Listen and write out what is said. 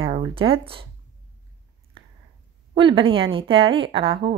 الدجاج والبرياني تاعي راهو.